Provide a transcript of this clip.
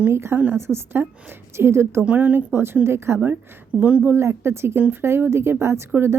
তুমি খাও নাসোসটা, যেহেতু তোমার অনেক পছন্দের খাবার। বোন বললো একটা চিকেন ফ্রাই ওদিকে পাঁচ করে দাও।